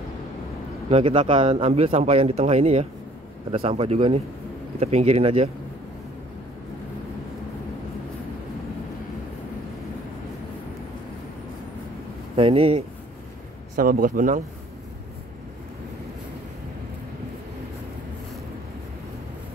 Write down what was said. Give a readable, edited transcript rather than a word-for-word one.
Nah, kita akan ambil sampah yang di tengah ini ya. Ada sampah juga nih, kita pinggirin aja. Nah, ini sama bekas benang.